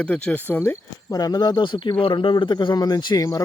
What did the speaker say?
అయితే చేస్తుంది. మరి అన్నదాత సుఖీభవ రెండో విడతకు సంబంధించి మరొక